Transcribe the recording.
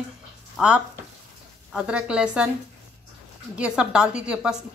आप अदरक लहसुन ये सब डाल दीजिए, बस।